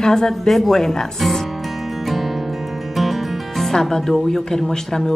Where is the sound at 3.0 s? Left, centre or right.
Centre.